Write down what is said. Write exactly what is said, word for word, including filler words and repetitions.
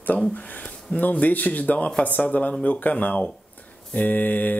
Então, não deixe de dar uma passada lá no meu canal. É...